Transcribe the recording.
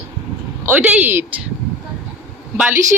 ওইটাই ইট, বালিশ।